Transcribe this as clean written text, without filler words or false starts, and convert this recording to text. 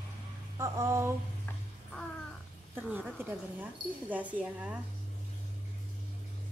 Oh, oh. Ternyata tidak bereaksi guys ya.